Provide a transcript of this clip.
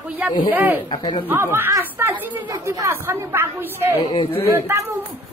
Ya bile. Obo asta chini je Tiprasani bagwi se. Tamo.